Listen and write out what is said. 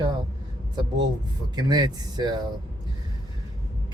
Це був кінець.